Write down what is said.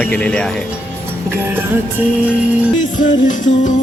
केलेले आहे. गळाचे.